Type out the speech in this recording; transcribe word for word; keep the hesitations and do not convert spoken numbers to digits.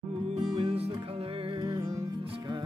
Blue is the color of the sky.